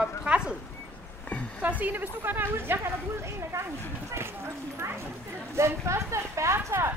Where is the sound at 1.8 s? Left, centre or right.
Right.